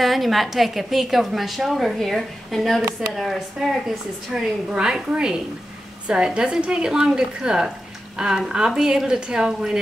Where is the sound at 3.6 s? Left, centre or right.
Centre.